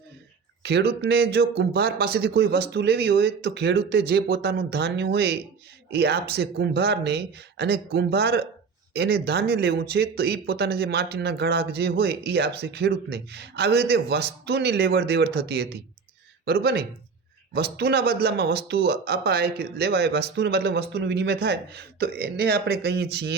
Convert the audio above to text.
ખેડૂતને જો કુંભાર પાસેથી કોઈ વસ્તુ લેવી હોય તો ખેડૂતે જે પોતાનું ધાન્ય હોય એ આપશે કુંભારને, અને કુંભાર એને ધાન્ય લેવું છે તો એ પોતાના જે માટીના ઘડા જે હોય એ આપશે ખેડૂતને. આવી રીતે વસ્તુની લેવડ દેવડ થતી હતી, બરાબર ને? વસ્તુના બદલામાં વસ્તુ અપાય કે લેવાય, વસ્તુના બદલામાં વસ્તુનું વિનિમય થાય તો એને આપણે કહીએ છીએ.